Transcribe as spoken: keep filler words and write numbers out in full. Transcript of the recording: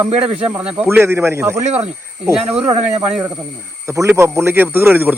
കമ്പിയുടെ വിഷയം പറഞ്ഞപ്പോൾ പുള്ളിയെ തീരുമാനിക്കുന്നത്. പുള്ളി പറഞ്ഞു, ഞാൻ ഒരു വർഷം കഴിഞ്ഞാൽ പണി തീർക്കത്തുള്ളൂ. പുള്ളി പ- പുള്ളിക്ക് തീർ എഴുതി കൊടുത്തു.